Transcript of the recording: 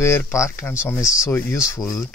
Where Park transform is so useful.